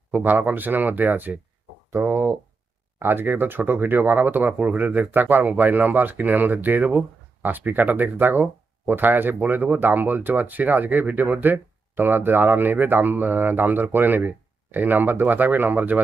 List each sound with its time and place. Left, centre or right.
0.1 s speech: right
1.9 s speech: right